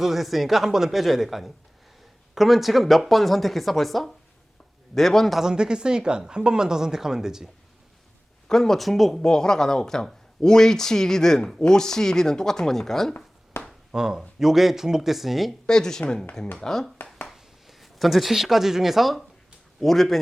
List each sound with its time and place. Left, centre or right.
0.0 s speech: centre
5.4 s speech: centre
8.4 s speech: centre
9.2 s speech: centre
13.5 s a sound: left
13.9 s speech: centre
15.6 s speech: centre
17.2 s speech: centre